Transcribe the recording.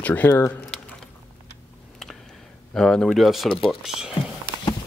Which are here. And then we do have a set of books.